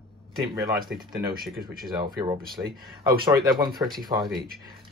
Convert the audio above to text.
Didn't realise they did the no sugars, which is healthier, obviously. Oh, sorry, they're 1.35 each.